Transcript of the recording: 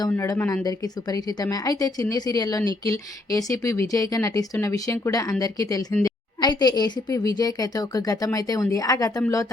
ఉన్నాడో మనందరికీ సుపరిచితమే. అయితే చిన్ని సీరియల్లో నిఖిల్ ఏసీపీ విజయ్గా నటిస్తున్న విషయం కూడా అందరికీ తెలిసిందే. అయితే ఏసీపీ విజయ్కి అయితే ఒక గతం అయితే ఉంది. ఆ గతంలో